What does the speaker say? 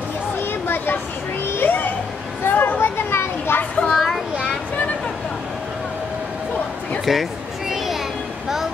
You see, but the tree. So we're with the Madagascar, yeah. Okay. Tree and boat.